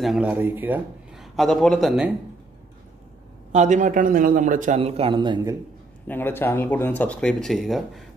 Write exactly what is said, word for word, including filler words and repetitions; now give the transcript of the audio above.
ഞങ്ങളെ അറിയിക്കുക. അതുപോലെ തന്നെ ആദ്യമായിട്ടാണ് നിങ്ങൾ നമ്മുടെ ചാനൽ കാണുന്നതെങ്കിൽ ഞങ്ങളുടെ ചാനൽ കൂടി ഒന്ന് സബ്സ്ക്രൈബ് ചെയ്യുക.